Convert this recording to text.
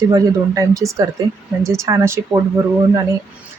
भाजी दोन टाईमचीच करते, म्हणजे छान अशी पोट भरून आणि.